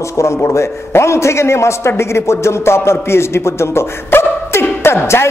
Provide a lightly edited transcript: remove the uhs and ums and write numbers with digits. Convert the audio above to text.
কোরআন পড়বে। অন থেকে নিয়ে মাস্টার ডিগ্রি পর্যন্ত, আপনার পিএইচডি পর্যন্ত প্রত্যেকটা জায়গায়।